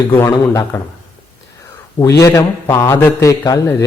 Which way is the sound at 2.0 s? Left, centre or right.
Left.